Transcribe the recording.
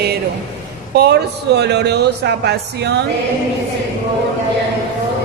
Por su dolorosa pasión. Ten misericordia de nosotros.